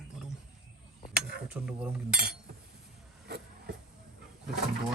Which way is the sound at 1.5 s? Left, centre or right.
Centre.